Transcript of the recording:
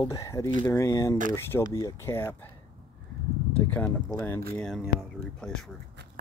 At either end, there'll still be a cap to kind of blend in, you know, to replace where.